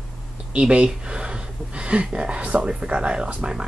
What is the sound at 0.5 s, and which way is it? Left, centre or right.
Speech, right.